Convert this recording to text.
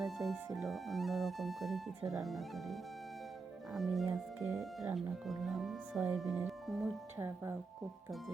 চাইছিল অন্যরকম করে কিছু রান্না করি। আমি আজকে রান্না করলাম সয়াবিনের মুঠা বা কোপ্তা।